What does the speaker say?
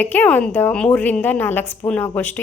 ಅದಕ್ಕೆ ಒಂದು 3ರಿಂದ 4 ಸ್ಪೂನ್ ಆಗುವಷ್ಟು.